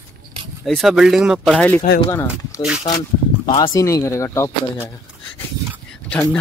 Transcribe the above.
ऐसा बिल्डिंग में पढ़ाई लिखाई होगा ना तो इंसान पास ही नहीं करेगा, टॉप कर जाएगा। ठंडा।